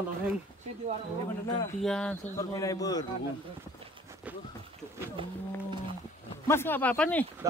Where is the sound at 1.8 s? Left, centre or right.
Centre.